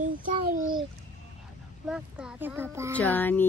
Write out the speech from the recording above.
Johnny. Johnny.